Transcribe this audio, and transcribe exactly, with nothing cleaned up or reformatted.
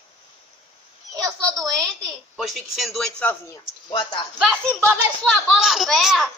Eu sou doente? Pois fique sendo doente sozinha. Boa tarde. Vá-se embora, sua bola véia.